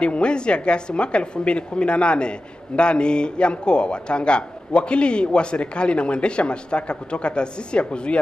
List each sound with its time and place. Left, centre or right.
0.0 s a woman's voice: left